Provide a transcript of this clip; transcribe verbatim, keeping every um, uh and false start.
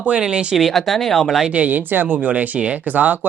ပွင့်လင်းလင်းရှိပြီးအတန်းနဲ့တောင်မလိုက်တဲ့ရင့်ကျက်မှုမျိုးလည်းရှိတယ်။ကစားကွ